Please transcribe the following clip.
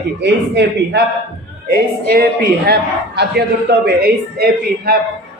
HAP hap, HAP hap, হাত দিয়ে ধরতে হবে, HAP hap.